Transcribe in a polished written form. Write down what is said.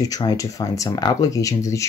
To try to find some applications that